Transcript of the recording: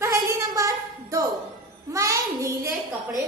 पहेली नंबर 2, मैं नीले कपड़े।